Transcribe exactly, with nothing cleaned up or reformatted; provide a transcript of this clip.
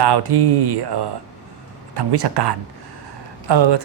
ราวที่เอ่อ ทางวิชาการ เอ่อ